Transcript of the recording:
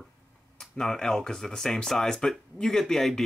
Not an L because they're the same size, but you get the idea.